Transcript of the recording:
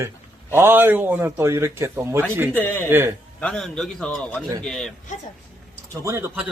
아이고, 오늘 또 이렇게 또 멋진. 아니 근데 예. 나는 여기서 왔는 게 저번에도 파전.